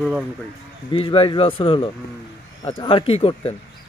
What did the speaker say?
গরু পালন করি। 20-22 বছর হলো। আচ্ছা, আর কি করতেন?